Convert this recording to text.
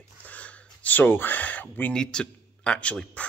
So we need to actually